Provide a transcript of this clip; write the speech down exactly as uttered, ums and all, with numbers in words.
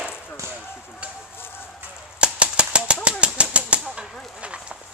Turn around and shoot you in the back. Well, Butler's got getting shot like right away.